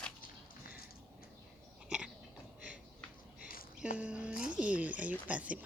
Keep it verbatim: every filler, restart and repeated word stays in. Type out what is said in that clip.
เฮ้ยอายุแปดสิบ